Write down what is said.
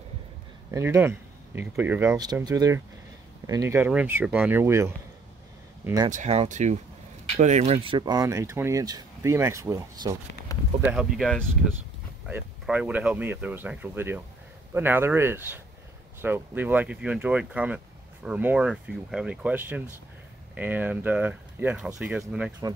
And you're done. You can put your valve stem through there, and you got a rim strip on your wheel. And that's how to put a rim strip on a 20-inch BMX wheel. So hope that helped you guys, because it probably would have helped me if there was an actual video. But now there is. So leave a like if you enjoyed, comment for more if you have any questions, and yeah, I'll see you guys in the next one.